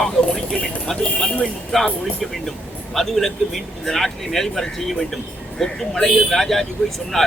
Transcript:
ஒழிக்க வேண்டும். மதுவை முற்றாக ஒழிக்க வேண்டும். மதுவிலக்கு மீண்டும் இந்த நாட்டிலே நிலைபெறச் செய்ய வேண்டும். கொட்டும் மழையில் ராஜாஜி போய் சொன்னார்.